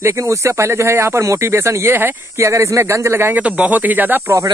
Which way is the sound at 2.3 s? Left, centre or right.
Right.